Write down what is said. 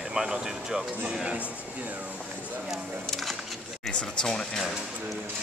It might not do the job. Yeah. He sort of torn it, you know.